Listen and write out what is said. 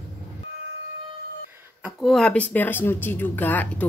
Aku habis beres nyuci juga, itu.